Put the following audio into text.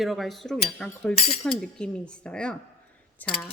들어갈수록 약간 걸쭉한 느낌이 있어요. 자,